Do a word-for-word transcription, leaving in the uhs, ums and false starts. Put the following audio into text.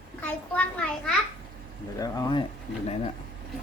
ไขควงหน่อยครับ เดี๋ยวเอาให้อยู่ไหนน่ะ